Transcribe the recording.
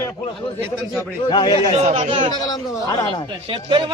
हा, या, या, या. हा, ना, ना. शेतकरी.